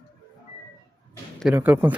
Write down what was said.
তো এরকম।